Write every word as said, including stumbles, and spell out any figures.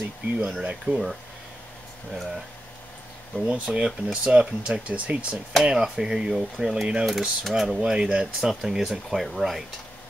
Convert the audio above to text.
C P U under that cooler. But, uh, but once we open this up and take this heatsink fan off of here, you'll clearly notice right away that something isn't quite right.